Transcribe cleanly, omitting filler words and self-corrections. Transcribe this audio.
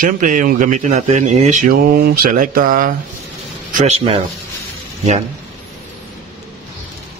Siyempre, yung gamitin natin is yung Selecta Fresh Milk. Yan.